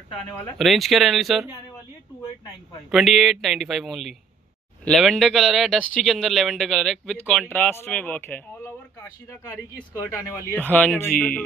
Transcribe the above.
आने वाला है। रेंज क्या रहने वाली सर? आने वाली है 2895। 2895 only. Lavender colour है, डस्टी के अंदर लेवेंडर कलर है, विद कॉन्ट्रास्ट में वर्क है। ऑल ओवर काशीदाकारी की स्कर्ट आने वाली है। हाँ जी।